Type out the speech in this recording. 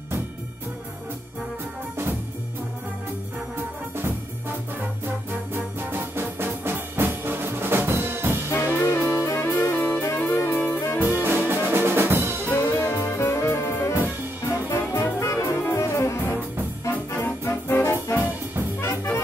(no speech)